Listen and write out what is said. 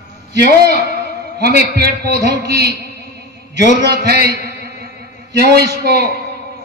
क्यों हमें पेड़ पौधों की जरूरत है, क्यों इसको।